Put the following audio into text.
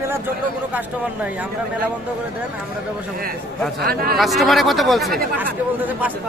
মেলার জন্য কোনো কাস্টমার নাই, আমরা মেলা বন্ধ করে দেন, আমরা ব্যবসা করতেছি। আচ্ছা, কাস্টমারে কত বলছে? আজকে বলতেছে 5।